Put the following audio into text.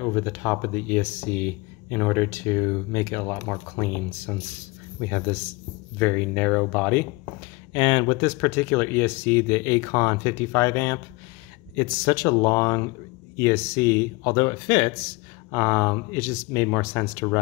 Over the top of the ESC in order to make it a lot more clean since we have this very narrow body. And with this particular ESC, the Aikon 55 amp, it's such a long ESC, although it fits, it just made more sense to run